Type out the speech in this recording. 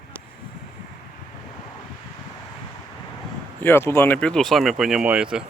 Я туди не піду, самі розумієте.